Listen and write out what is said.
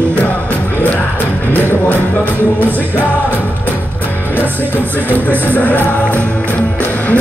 Je to pohyb muzika, jasně kluci, pojďte si zahrát.